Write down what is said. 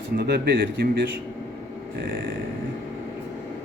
Da belirgin bir